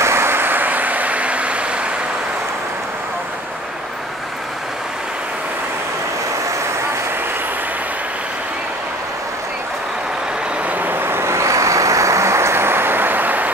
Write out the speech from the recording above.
(no speech)